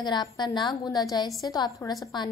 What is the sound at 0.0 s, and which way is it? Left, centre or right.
A woman's voice, centre.